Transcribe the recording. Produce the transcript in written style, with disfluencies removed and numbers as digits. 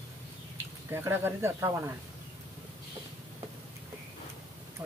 केकड़ा करी तो अच्छा बना है।